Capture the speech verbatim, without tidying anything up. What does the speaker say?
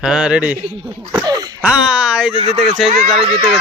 হ্যাঁ, রেডি। হ্যাঁ, এই যে জিতে গেছে, এই যে জারি জিতে গেছে।